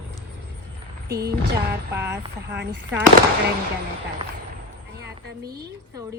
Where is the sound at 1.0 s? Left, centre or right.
Right.